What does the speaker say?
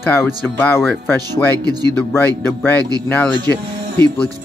Cowards devour it. Fresh swag gives you the right to brag, acknowledge it. People expect.